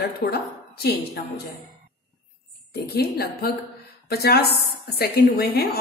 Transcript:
थोड़ा चेंज ना हो जाए। देखिए लगभग 50 सेकंड हुए हैं।